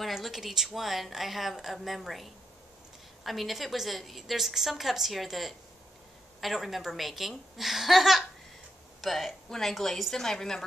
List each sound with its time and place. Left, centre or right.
0.0 s a woman's voice: centre